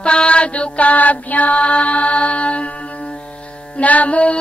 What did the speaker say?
पादुकाभ्याम्। नमो।